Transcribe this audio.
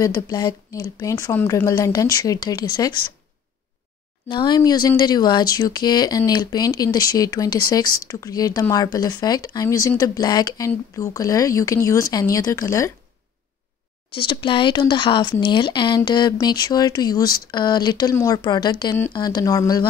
With the black nail paint from Rimmel London, shade 36. Now I'm using the Riwaj UK nail paint in the shade 26 to create the marble effect. I'm using the black and blue color. You can use any other color. Just apply it on the half nail and make sure to use a little more product than the normal one.